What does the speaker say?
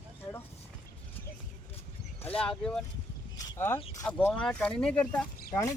હેડો. અલે આગેવાન. હા. આ ગોવાળા ટણી નહીં કરતા? ટણી.